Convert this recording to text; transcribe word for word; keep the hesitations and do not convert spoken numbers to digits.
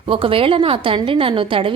ఒకవేళ నా తండ్రి నన్ను తడివి.